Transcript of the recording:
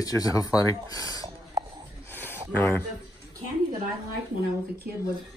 You're so funny. Anyway. The candy that I liked when I was a kid was